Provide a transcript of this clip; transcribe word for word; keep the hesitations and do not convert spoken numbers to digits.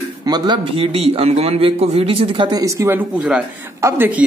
मतलब we D, अनुगमन वेग को वी डी से दिखाते हैं, इसकी वैल्यू पूछ रहा है। अब देखिए।